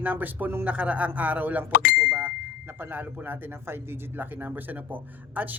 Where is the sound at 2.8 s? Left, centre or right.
Right.